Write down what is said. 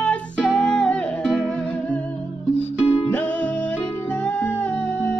Myself, not in love.